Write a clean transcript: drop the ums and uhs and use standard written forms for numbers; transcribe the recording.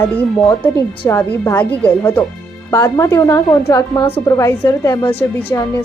મોત નિપજાવી ભાગી ગયેલ હતો. બાદમાં તેઓના કોન્ટ્રાક્ટમાં સુપરવાઇઝર તેમજ બીજા અન્ય.